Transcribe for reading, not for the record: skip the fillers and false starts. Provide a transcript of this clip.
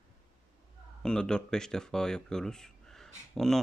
Bunu da 4-5 defa yapıyoruz. Ondan